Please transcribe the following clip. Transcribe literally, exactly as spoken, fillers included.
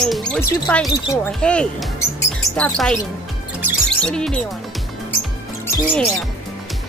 Hey, what you fighting for? Hey, stop fighting. What are you doing? Yeah.